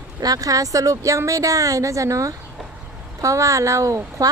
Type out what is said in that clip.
ราคาสรุปยังไม่ได้นะจ๊ะเนาะ เพราะว่าเราควัก